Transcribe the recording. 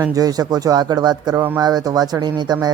જોઈ શકો છો. આગળ વાત કરવામાં આવે તો વાછરડીની તમે.